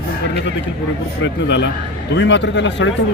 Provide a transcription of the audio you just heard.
करण्याचा देखील पुरेपूर प्रयत्न झाला. तुम्ही मात्र त्याला सडेतोड.